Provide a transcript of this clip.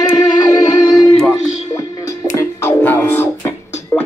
Rock. House.